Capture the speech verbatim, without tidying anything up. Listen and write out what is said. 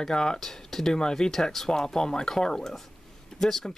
I got to do my V TEC swap on my car with. This computer.